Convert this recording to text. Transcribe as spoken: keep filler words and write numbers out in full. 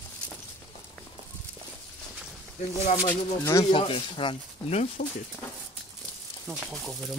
Tengo la mano No enfoques, Fran. No enfoques. No enfoco, pero...